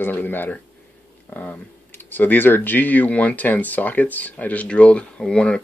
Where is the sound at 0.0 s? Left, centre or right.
Left.